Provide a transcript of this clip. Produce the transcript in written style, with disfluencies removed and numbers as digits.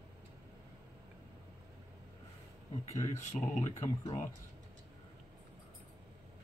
Okay, slowly come across.